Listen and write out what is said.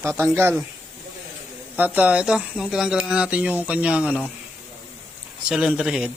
Tatanggal. At ito, nung tinanggal na natin yung kanyang cylinder head.